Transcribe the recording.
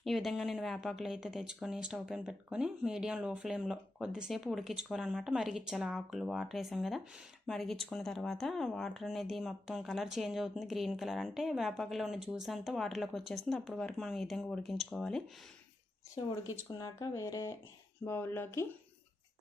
ఈ విధంగా నేను వేపాకులు అయితే తెచ్చుకొని స్టవ్ పైన పెట్టుకొని మీడియం లో ఫ్లేమ్లో కొద్దిసేపు ఉడికించుకోవాలన్నమాట. మరిగించాలి ఆకులు, వాటర్ వేసాం కదా, మరిగించుకున్న తర్వాత వాటర్ అనేది మొత్తం కలర్ చేంజ్ అవుతుంది, గ్రీన్ కలర్. అంటే వేపాకులో ఉన్న జ్యూస్ అంతా వాటర్లోకి వచ్చేస్తుంది. అప్పటి వరకు మనం ఈ విధంగా ఉడికించుకోవాలి. సో ఉడికించుకున్నాక వేరే బౌల్లోకి.